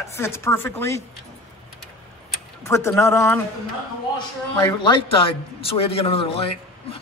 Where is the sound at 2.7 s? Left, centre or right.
Centre.